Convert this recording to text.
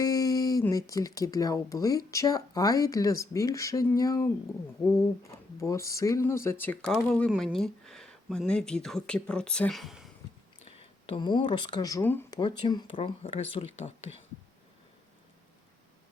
Не тільки для обличчя, а й для збільшення губ, бо сильно зацікавили мене відгуки про це. Тому розкажу потім про результати.